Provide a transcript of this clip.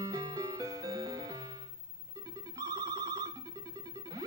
(no speech)